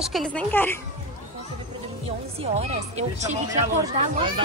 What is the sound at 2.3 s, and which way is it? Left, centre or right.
Speech, right.